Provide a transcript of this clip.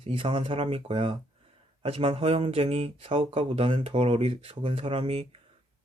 이상한 사람일 거야. 하지만 허영쟁이 사업가보다는 덜 어리석은 사람이.